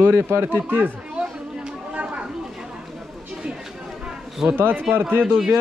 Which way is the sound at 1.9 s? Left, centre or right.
Right.